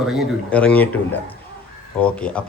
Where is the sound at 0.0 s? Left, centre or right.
Centre.